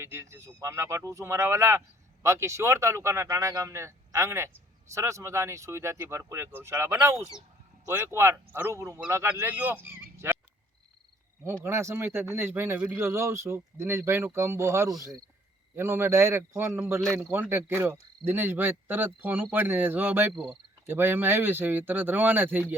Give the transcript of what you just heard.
દિલથી શુભકામના પાઠવું છું મારા વાલા. બાકી શિહોર તાલુકાના ટાણા ગામને આંગણે સરસ મજાની સુવિધાથી ભરપૂર એક ગૌશાળા બનાવું છું, તો એકવાર હરુભરું મુલાકાત લેજો. હું ઘણા સમયથી દિનેશભાઈના વિડીયો જોઉં છું. દિનેશભાઈનું કામ બહુ સારું છે. એનો મેં direct phone number લઈને કોન્ટેક્ટ કર્યો. દિનેશભાઈ તરત ફોન ઉપાડીને જવાબ આપ્યો કે ભાઈ, અમે આવી છે. એ તરત રવાના થઈ ગયા.